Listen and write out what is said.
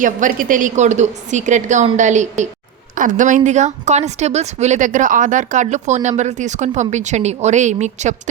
ఎవ్వరికి తెలియకూడదు, సీక్రెట్గా ఉండాలి. అర్థమైందిగా? కానిస్టేబుల్స్, వీళ్ళ దగ్గర ఆధార్ కార్డులు, ఫోన్ నెంబర్లు తీసుకొని పంపించండి. ఒరే, మీకు చెప్తూ.